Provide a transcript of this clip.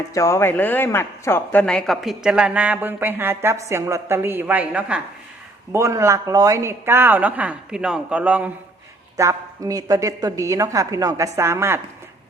จอไว้เลยมักชอบตัวไหนก็พิจารณาเบิ่งไปหาจับเสียงลอตเตอรี่ไว้เนาะค่ะ บนหลักร้อยนี่9เนาะค่ะ พี่น้องก็ลอง จับมีตัวเด็ดตัวดีเนาะค่ะ พี่น้องก็สามารถ